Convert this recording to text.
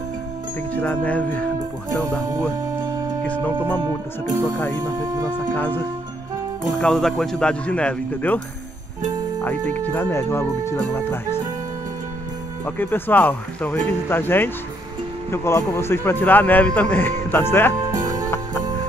Tem que tirar a neve do portão da rua, porque senão toma multa se a pessoa cair na frente da nossa casa por causa da quantidade de neve, entendeu? Aí tem que tirar a neve, olha a Lumi tirando lá atrás. Ok, pessoal? Então vem visitar a gente, que eu coloco vocês pra tirar a neve também, tá certo?